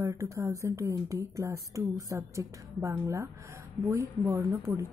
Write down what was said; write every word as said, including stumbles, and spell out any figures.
Two thousand twenty, class two, subject Bangla, বই বর্ণ পরিচয়।